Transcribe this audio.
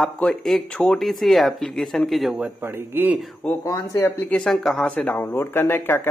आपको एक छोटी सी एप्लीकेशन की जरूरत पड़ेगी। वो कौन सी एप्लीकेशन, कहाँ से डाउनलोड करना है, क्या क्या।